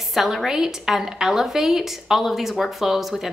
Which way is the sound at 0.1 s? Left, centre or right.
Centre.